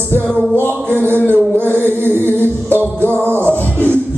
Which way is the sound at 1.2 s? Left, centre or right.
Right.